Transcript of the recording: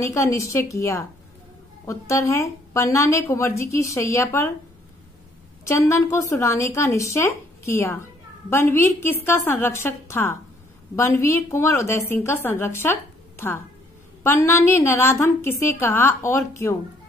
का निश्चय किया? उत्तर है, पन्ना ने कुंवर जी की शैया पर चंदन को सुलाने का निश्चय किया। बनवीर किसका संरक्षक था? बनवीर कुंवर उदय सिंह का संरक्षक था। पन्ना ने नराधम किसे कहा और क्यों?